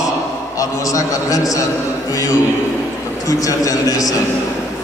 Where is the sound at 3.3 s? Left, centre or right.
Left.